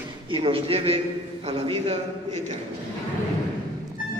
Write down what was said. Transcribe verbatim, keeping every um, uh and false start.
y nos lleve a la vida eterna.